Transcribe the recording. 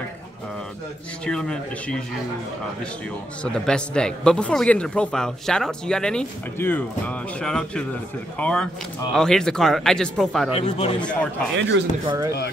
Tearlament, Ishizu, Bystial. So the best deck. But before we get into the profile, shout outs, you got any? I do. Shout out to the car. Oh, here's the car. I just profiled all these boys. Everybody in the car tops. Andrew was in the car, right?